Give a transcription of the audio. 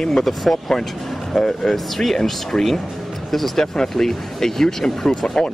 With a 4.3-inch screen. This is definitely a huge improvement. Oh, and